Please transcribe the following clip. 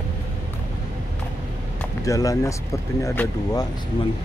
Jalannya sepertinya ada dua, cuman.